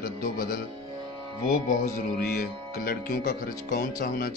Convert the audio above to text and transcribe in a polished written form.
रद्दो बदल वो बहुत ज़रूरी है कि लड़कियों का खर्च कौन सा होना।